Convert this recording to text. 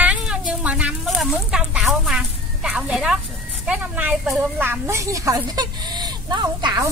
Nhưng mà năm nó là mướn công cạo không à, cạo vậy đó. Cái năm nay từ hôm làm tới giờ nó không cạo.